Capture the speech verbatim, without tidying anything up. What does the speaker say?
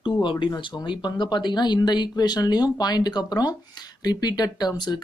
Two அப்படின்னு வச்சுக்கோங்க. இப்போ இங்கே பார்த்தீங்கன்னா இந்த ஈக்குவேஷன்லேயும் பாயிண்ட்டுக்கு அப்புறம் ரிப்பீட்டட் டேர்ம்ஸ் இருக்குது.